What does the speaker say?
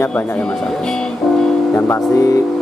Banyak ya Mas Agus. Yang pasti.